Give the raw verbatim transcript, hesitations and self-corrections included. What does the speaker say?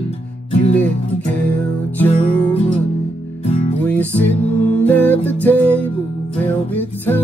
You never count your money. When you're sitting at the table, there'll be time.